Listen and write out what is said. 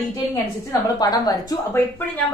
Detailing അനുസരിച്ച് നമ്മൾ പടം വരച്ചു. അപ്പൊ എപ്പോഴും ഞാൻ